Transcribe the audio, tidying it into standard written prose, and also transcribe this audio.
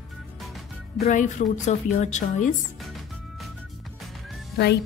Dry fruits of your choice, ripe.